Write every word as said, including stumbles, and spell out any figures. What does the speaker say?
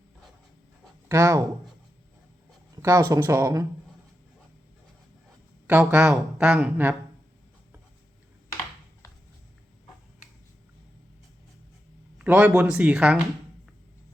เก้า เก้าสองสอง เก้าเก้าตั้งนะครับ ร้อยบนสี่ครั้ง